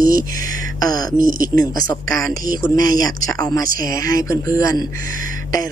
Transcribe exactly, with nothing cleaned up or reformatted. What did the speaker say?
มีอีกหนึ่งประสบการณ์ที่คุณแม่อยากจะเอามาแชร์ให้เพื่อนๆ ได้